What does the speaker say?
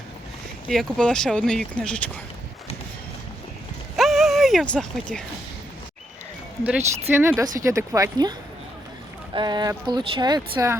І я купила ще одну її книжечку. А, я в захваті. До речі, ціни досить адекватні. Получається,